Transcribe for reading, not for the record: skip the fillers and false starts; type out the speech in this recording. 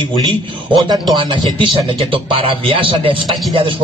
Βουλή όταν το αναχαιτήσανε και το παραβιάσανε 7.000 φορές.